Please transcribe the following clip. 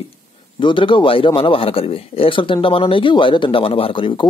ଯେଉଁଥିରେ କି ୱାଇର ମାନ ବାହାର କରିବେ। ଏକ୍ସର ତିନିଟା ମାନ ନେଇକି ୱାଇର ତିନିଟା ମାନ ବାହାର କରିବେ।